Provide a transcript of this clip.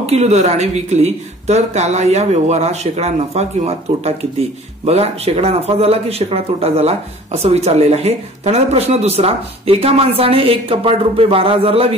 Kilo दराने विकली तर त्याला या व्यवहारात शेकडा नफा किंवा तोटा किती? बघा, शेकडा नफा झाला की शेकडा तोटा झाला असं विचारलेलं आहे. त्यानंतर प्रश्न दुसरा, एका माणसाने एक कपाट रुपये 12,000ला.